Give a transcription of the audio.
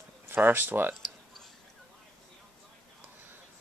First what?